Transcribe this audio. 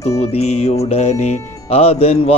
துதியுடனே அதன்.